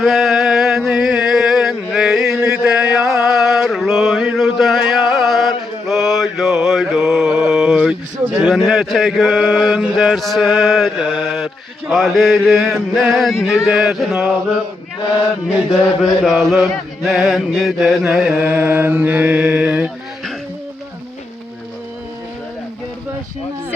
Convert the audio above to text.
Sevenin Leyli de yar, loylu da yar, loy loy loy. Cennete gönderseler, alelim nenni de kınalım, nenni de belalım, nenni de nenni. Gör başına.